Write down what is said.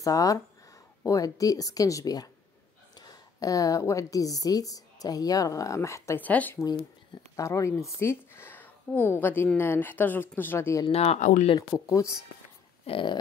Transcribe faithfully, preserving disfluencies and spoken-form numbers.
البزار وعندي سكنجبير، آه وعندي الزيت حتى هي ما حطيتهاش، المهم ضروري من الزيت. وغادي نحتاجوا الطنجره ديالنا اولا الكوكوت. آه.